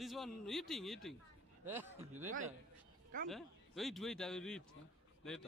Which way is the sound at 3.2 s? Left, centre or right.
Centre.